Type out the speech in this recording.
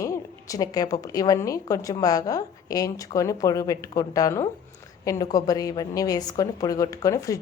చినక్కాయ పప్పులు ఇవన్నీ కొంచెం బాగా వేయించుకొని పొడి పెట్టుకుంటాను. ఎండు కొబ్బరి ఇవన్నీ వేసుకొని పొడి కొట్టుకొని ఫ్రిడ్జ్.